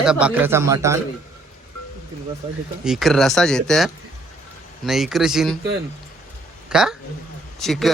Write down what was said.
आता बकऱ्याचा मटण इकडे रसाच येते नाही, इकडे शिन का चिकन.